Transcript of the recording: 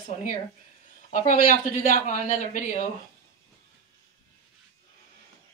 This one here. I'll probably have to do that one on another video.